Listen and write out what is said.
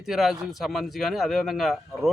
రాజుకు సంబంధించి కానీ అదేవిధంగా.